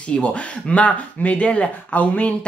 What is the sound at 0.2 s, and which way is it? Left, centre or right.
Speech, left.